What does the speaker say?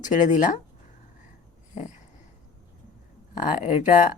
ছেড়ে দিলাম। আর এটা।